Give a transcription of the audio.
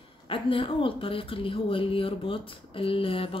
عندنا أول طريق اللي هو اللي يربط.